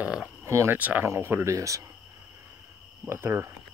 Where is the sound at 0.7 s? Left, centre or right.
Right.